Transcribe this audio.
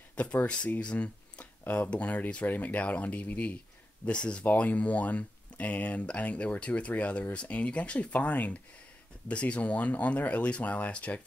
The first season of the 100 Days for Andie MacDowell on DVD. This is volume 1, and I think there were 2 or 3 others, and you can actually find the season 1 on there, at least when I last checked.